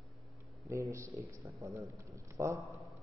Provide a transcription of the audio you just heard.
Minus x na kvadrat plus 2.